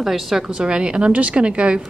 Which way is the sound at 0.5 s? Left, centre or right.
Centre.